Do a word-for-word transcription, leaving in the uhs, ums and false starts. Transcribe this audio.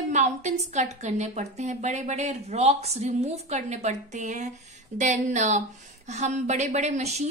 Mountains cut करने पड़ते हैं, बड़े बड़े रॉक्स रिमूव करने पड़ते हैं, then uh, हम बड़े बड़े मशीन।